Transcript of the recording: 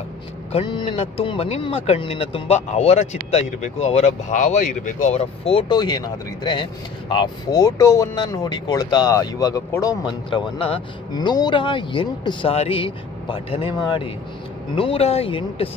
ಕಣ್ಣಿನ ತುಂಬ, ನಿಮ್ಮ ಕಣ್ಣಿನ ತುಂಬ ಅವರ ಚಿತ್ತ ಇರಬೇಕು, ಅವರ ಭಾವ ಇರಬೇಕು, ಅವರ ಫೋಟೋ ಏನಾದರೂ ಇದ್ದರೆ ಆ ಫೋಟೋವನ್ನು ನೋಡಿಕೊಳ್ತಾ ಇವಾಗ ಕೊಡೋ ಮಂತ್ರವನ್ನು 108 ಸಾರಿ ಪಠನೆ ಮಾಡಿ. 108.